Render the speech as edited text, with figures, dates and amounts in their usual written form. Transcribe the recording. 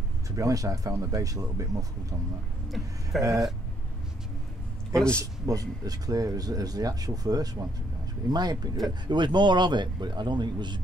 To be honest, I found the bass a little bit muffled on that. Fair enough. It wasn't as clear as the actual first one, to be honest. In my opinion, there was more of it, but I don't think it was.